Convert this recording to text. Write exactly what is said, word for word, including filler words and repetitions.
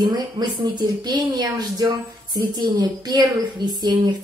Мы с нетерпением ждем цветения первых весенних.